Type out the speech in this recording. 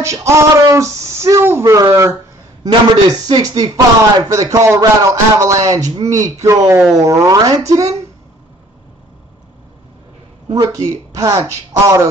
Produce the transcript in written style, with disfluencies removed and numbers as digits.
Auto silver, number to 65 for the Colorado Avalanche, Mikko Rantanen. Rookie patch auto